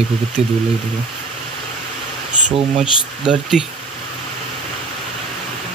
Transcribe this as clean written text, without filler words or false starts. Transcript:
देखो कितनी धूल है, देखो, so much dirty.